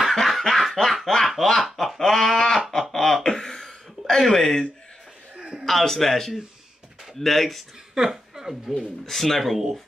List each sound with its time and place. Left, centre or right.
0.4 s snicker: centre
0.8 s speech: centre
1.4 s snicker: centre
1.9 s a sound: centre
2.8 s chuckle: centre
3.3 s a sound: centre
4.2 s speech: centre
5.4 s a sound: centre
5.7 s speech: centre
7.9 s speech: centre
8.7 s speech: centre